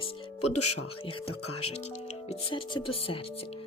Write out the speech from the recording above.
По душах, як то кажуть, від серця до серця.